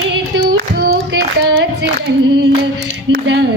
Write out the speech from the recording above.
तू ठोकताच दंड. जा.